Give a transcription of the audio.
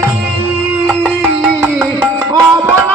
কবল।